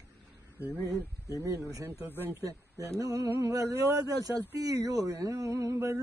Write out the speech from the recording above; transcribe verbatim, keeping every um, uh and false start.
En mil, en mil novecientos veinte, en un barrio de Saltillo, en un barrio.